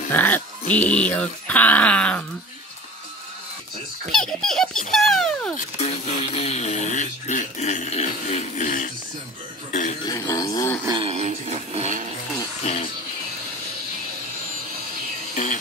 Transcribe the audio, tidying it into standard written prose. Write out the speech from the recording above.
I feel calm.